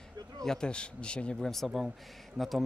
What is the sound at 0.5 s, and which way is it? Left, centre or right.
Speech, centre.